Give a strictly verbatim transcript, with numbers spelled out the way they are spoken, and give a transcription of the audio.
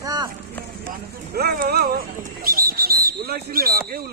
ওলাইছিলে আগে।